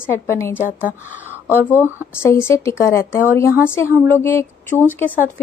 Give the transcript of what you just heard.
Side पर नहीं जाता और वो सही से टिका रहता है। और यहाँ से हम लोग ये चूंच के साथ।